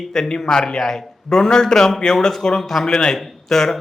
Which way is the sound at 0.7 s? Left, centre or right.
Centre.